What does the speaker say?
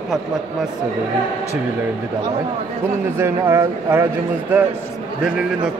Patlatma sebebi çivilerin, vidaların. Bunun üzerine aracımızda belirli noktalar.